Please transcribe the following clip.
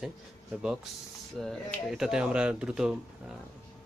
Box. এটাতে আমরা দ্রুত।